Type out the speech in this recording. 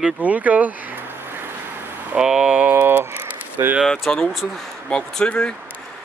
Lyngby Hovedgade. Og det er John Olsen, Marco TV.